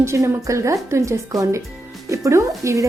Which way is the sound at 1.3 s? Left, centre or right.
Right.